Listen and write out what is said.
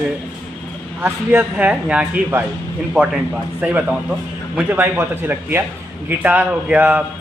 असलियत है यहाँ की वाइब, इम्पॉर्टेंट बात। सही बताऊँ तो मुझे वाइब बहुत अच्छी लगती है। गिटार हो गया,